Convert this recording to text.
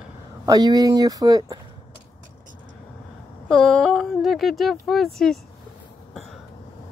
Are you eating your foot? Oh, look at your footsies.